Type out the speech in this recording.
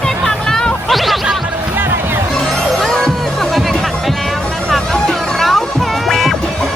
ฟังเรา จบการแข่งขันไปแล้วนะคะ ก็คือเราแพ้